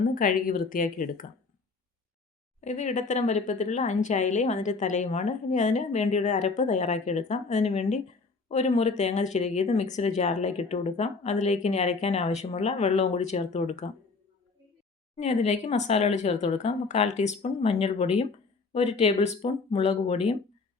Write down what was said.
ഒന്ന് കഴുകി വൃത്തിയാക്കി എടുക്കാം. ഇത് ഇടത്തരം വലിപ്പത്തിലുള്ള 5 അയിലയും അതിന്റെ തലയുമാണ്. ഇനി അതിന് വേണ്ടിയുള്ള അരപ്പ് തയ്യാറാക്കിയെടുക്കാം. അതിന് വേണ്ടി ഒരു മുറി തേങ്ങ ചിരകിയത് മിക്സിയുടെ ജാറിലേക്ക് ഇട്ട് കൊടുക്കാം. അതിലേക്ക് ഇനി അരയ്ക്കാൻ ആവശ്യമുള്ള വെള്ളവും കൂടി ചേർത്ത് കൊടുക്കാം. ഇനി അതിലേക്ക് മസാലകൾ ചേർത്ത് കൊടുക്കാം. 1/4 ടീസ്പൂൺ മഞ്ഞൾപ്പൊടിയും 1 ടേബിൾ സ്പൂൺ മുളക് പൊടിയും.